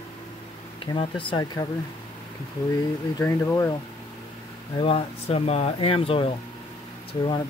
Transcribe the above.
Came out this side cover, completely drained of oil. I want some AMSOIL, so we want it.